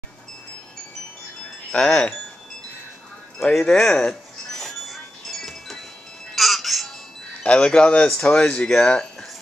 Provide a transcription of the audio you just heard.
Hey, what are you doing? Hey, look at all those toys you got.